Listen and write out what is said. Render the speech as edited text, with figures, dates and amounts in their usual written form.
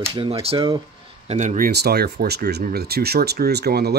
Push it in like so, and then reinstall your four screws. Remember, the two short screws go on the